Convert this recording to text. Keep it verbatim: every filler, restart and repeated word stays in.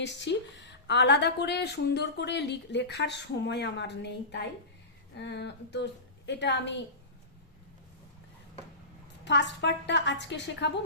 এসছি। আলাদা করে সুন্দর করে লেখার সময় আমার নেই, তাই তো এটা আমি ফার্স্ট পার্টটা আজকে শেখাবো।